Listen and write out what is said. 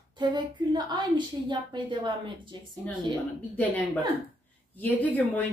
Tevekkülle aynı şeyi yapmaya devam edeceksin ki. İnanın bana bir deneyin bakın. 7 gün boyunca.